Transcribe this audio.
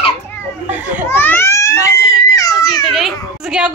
Finally Kittu जीत गई। क्या?